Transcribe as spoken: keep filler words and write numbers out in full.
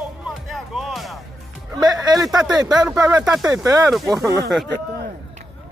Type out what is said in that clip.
Um até agora. Ele tá tentando, pelo menos tá tentando, pô. Tentando, tentando.